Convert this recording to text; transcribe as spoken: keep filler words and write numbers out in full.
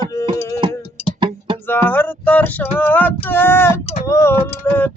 রে, যার তার সাথে করলে।